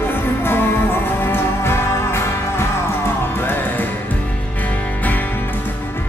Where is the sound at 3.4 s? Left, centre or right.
Left.